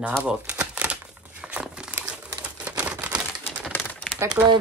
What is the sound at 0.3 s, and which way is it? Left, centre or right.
Crumpling, right.